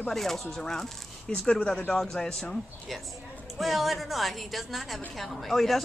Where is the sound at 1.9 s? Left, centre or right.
Centre.